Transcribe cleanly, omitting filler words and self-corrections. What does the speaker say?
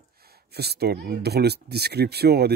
في store. ندخلوا description غادي.